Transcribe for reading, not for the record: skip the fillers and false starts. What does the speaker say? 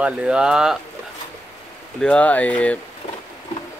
เหลือไอ้